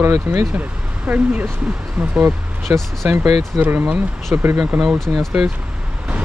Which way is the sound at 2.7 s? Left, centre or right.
Right.